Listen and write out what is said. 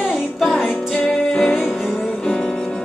Day by day.